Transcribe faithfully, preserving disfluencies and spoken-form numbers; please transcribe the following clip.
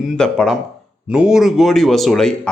இந்த படம் நூறு கோடி வசூலை.